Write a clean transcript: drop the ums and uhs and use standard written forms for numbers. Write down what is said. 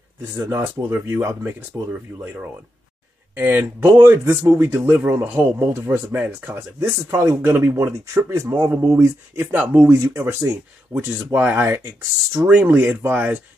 This is a non-spoiler review. I'll be making a spoiler review later on. And boy, did this movie deliver on the whole Multiverse of Madness concept. This is probably going to be one of the trippiest Marvel movies, if not movies you've ever seen, which is why I extremely advise